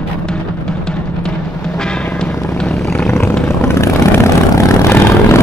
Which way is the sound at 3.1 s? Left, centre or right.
Left.